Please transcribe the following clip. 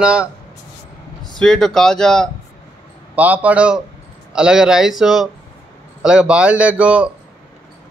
Sweet కాజా, పాపడు, అలాగే rice, అలాగే boiled egg.